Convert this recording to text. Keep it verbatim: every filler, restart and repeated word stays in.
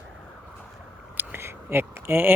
এক।